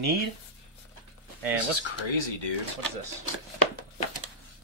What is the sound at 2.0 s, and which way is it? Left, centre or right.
Speech, left.